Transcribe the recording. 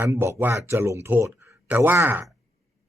นั้นบอกว่าจะลงโทษ แต่ว่า